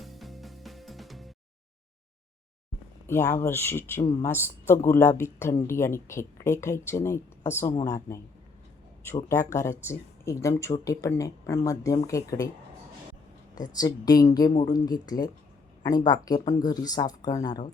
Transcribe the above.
या वर्षीची मस्त गुलाबी थंडी आणि खेकडे खायचे नाहीत असं होणार नाही. छोट्या आकाराचे, एकदम छोटे पण नाही पण मध्यम खेकडे, त्याचे डेंगे मोडून घेतलेत आणि बाकी आपण घरी साफ करणार आहोत.